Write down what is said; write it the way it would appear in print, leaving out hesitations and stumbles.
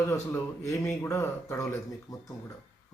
అసలు ఏమీ కూడా తడవలేదు మీకు మొత్తం కూడా.